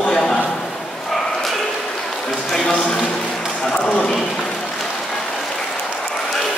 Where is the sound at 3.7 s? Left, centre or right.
Left.